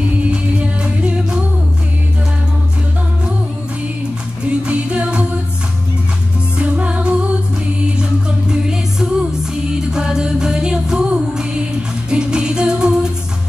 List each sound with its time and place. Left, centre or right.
0.2 s music: centre
4.5 s music: centre
6.6 s music: right